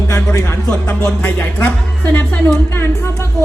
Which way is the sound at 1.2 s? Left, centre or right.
Left.